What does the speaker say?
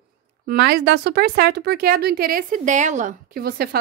Mas dá super certo porque é do interesse dela que você